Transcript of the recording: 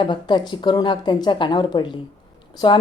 भक्ताची करुण हाक त्यांच्या कानावर पडली. स्वामी.